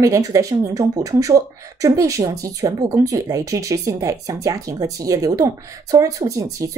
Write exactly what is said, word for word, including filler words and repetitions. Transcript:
美联储在声明中补充说，准备使用其全部工具来支持信贷向家庭和企业流动，从而促进其。